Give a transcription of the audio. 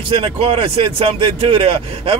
And a quarter said something too there. Have